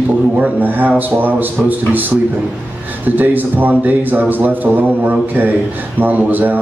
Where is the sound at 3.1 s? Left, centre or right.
Right.